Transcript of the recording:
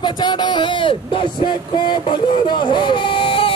बचाना है, नशे को भगाना है।